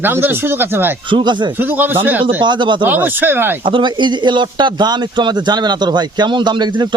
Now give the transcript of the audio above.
দাম দরের সুযোগ আছে ভাই। সুযোগ আছে? সুযোগ অবশ্যই আছে। দাম দর করলে পাওয়া যাবে আতর ভাই? অবশ্যই ভাই। আতর ভাই, এই যে এই লটটার দাম একটু আমাদের জানাবেন আতর ভাই, কেমন দাম রেখেছেন একটু।